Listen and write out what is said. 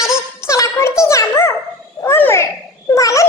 খেলা করতে যাব? ও মা, বলো।